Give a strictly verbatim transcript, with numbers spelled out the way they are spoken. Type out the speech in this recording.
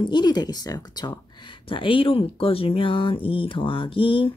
일이 되겠어요. 그쵸? 자, A로 묶어주면 이 더하기.